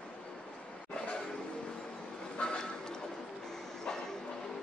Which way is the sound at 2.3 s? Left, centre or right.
Centre.